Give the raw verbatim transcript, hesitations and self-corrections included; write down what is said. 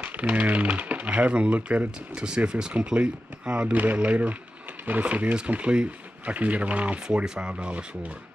And I haven't looked at it to see if it's complete. I'll do that later. But if it is complete, I can get around forty-five dollars for it.